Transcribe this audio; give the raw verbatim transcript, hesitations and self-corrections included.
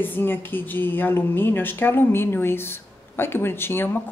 Aqui de alumínio, acho que é alumínio isso. Olha que bonitinho, é uma